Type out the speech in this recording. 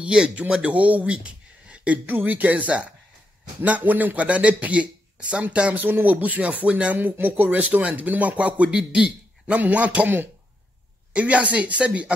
Yɛ adwuma the whole week, ɛduru weekends a, na wo ne nkwadaa no apue. Sometimes wo ne w'abusuafoɔ nyinaa mokɔ restaurant bi no, mo akɔ akɔdidi na mo ho atɔ mo. Ewiase sɛbi.